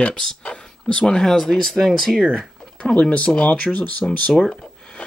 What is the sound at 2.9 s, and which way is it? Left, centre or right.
Speech, left.